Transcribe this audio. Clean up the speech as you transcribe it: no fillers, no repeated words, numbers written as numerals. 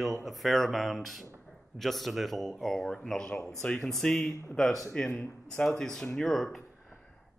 A fair amount, just a little, or not at all. So you can see that in southeastern Europe,